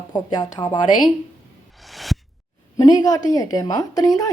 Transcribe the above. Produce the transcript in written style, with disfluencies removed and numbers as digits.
ဖော်ပြထားပါတယ်။မနေ့ကတရက်တည်းမှာတနင်္သာ